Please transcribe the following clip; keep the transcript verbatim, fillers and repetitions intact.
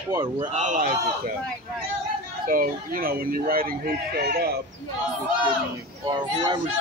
We're allies with them. Right, right. So, you know, when you're writing who showed up, I'm just giving you, or whoever's.